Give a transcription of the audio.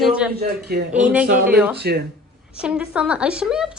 Olmayacak ki. İğne Onun sağlığı geliyor. için. Şimdi sana aşı mı yapacağız?